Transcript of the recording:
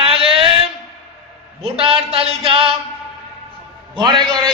আগে ভোটার তালিকা ঘরে ঘরে।